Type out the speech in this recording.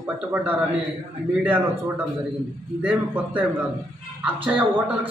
పట్టుబడ్డారని మీడియాలో చూడడం జరిగింది. ఇదేమి కొత్త ఏం కాదు. అక్షయ హోటల్కి.